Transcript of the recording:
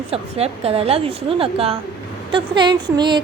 Subscribe करायला विसरू नका. तर फ्रेंड्स, मी एक